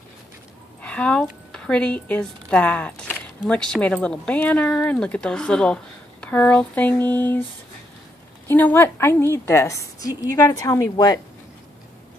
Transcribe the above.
How pretty is that? And look, she made a little banner, and look at those little pearl thingies. You know what? I need this. You got to tell me what.